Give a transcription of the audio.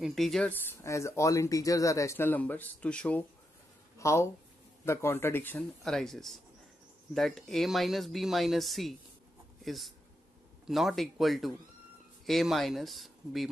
Integers, as all integers are rational numbers, to show how the contradiction arises, that a minus b minus c is not equal to a minus b.